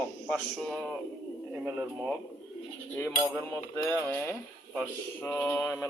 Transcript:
500 ml এর mug. এই মগের মধ্যে আমি 500 ml।